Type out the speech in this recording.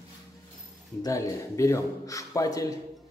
Далее берем шпатель.